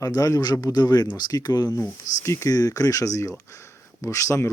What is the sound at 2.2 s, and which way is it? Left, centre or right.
Speech, left.